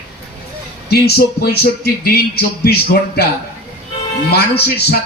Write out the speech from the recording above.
365 দিন 24 ঘন্টা মানুষের সাথে।